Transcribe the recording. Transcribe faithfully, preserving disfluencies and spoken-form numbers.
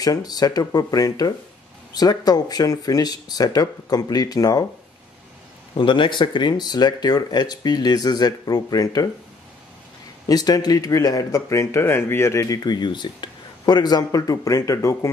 Set up a printer. Select the option Finish Setup, Complete Now. On the next screen, select your H P LaserJet Pro printer. Instantly it will add the printer and we are ready to use it. For example, to print a document.